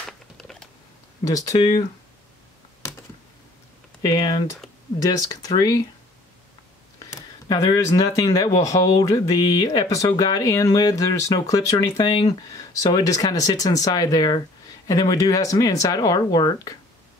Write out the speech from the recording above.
Disc 2 and disc 3. Now there is nothing that will hold the episode guide in with. There's no clips or anything, so it just kind of sits inside there. And then we do have some inside artwork.